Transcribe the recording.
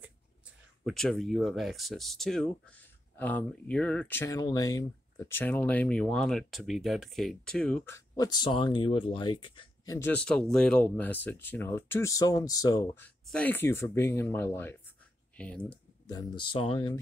whichever you have access to, your channel name, the channel name you want it to be dedicated to, what song you would like, and just a little message, you know, to so-and-so, thank you for being in my life. And then the song. And